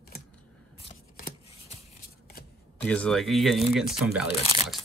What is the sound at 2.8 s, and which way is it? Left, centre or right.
Speech, centre.